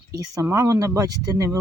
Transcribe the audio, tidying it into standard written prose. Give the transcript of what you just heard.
І сама вона, бачите, невелика.